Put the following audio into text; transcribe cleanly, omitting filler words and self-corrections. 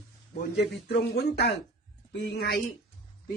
បើនិយាយពីទ្រង់វិញតើពីថ្ងៃ។